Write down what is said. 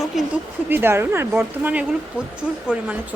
কিন্তু খুবই দারুণ, আর বর্তমানে এগুলো প্রচুর পরিমাণে।